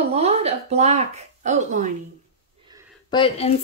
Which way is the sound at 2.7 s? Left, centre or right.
Centre.